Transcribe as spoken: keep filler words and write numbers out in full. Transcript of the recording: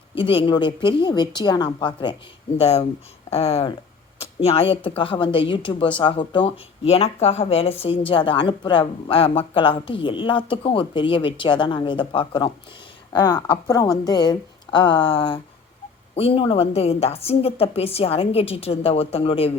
இது எங்களுடைய பெரிய வெற்றியாக நான் பார்க்குறேன். இந்த நியாயத்துக்காக வந்த யூடியூபர்ஸ் ஆகட்டும், எனக்காக வேலை செஞ்சு அதை அனுப்புகிற மக்களாகட்டும், எல்லாத்துக்கும் ஒரு பெரிய வெற்றியாக தான் நாங்கள் இதை பார்க்குறோம். அப்புறம் வந்து இன்னொன்று வந்து இந்த அசிங்கத்தை பேசி அரங்கேற்றிட்டு இருந்த ஒருத்தங்களுடைய.